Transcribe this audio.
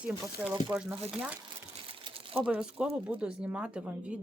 7 посилок кожного дня. Обов'язково буду знімати вам відео.